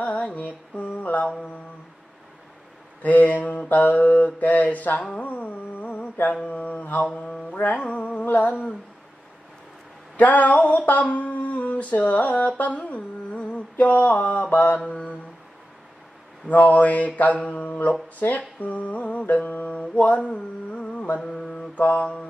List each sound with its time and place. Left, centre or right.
0.0 s music: left
3.0 s mantra: left
5.2 s carnatic music: left
6.4 s mantra: left
10.1 s a sound: left
16.4 s mantra: left
21.2 s mantra: centre
21.7 s mantra: left